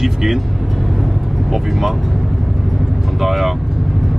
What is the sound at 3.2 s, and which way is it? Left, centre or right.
Speech, centre.